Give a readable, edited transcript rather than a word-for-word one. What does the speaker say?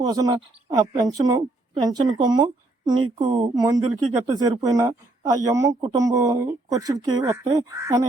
పోసిన ఆ పెన్షన్ కొమ్ము నీకు మందులకి గట్రా సరిపోయిన ఆ యమ్మ కుటుంబ ఖర్చులకి వస్తాయి అని.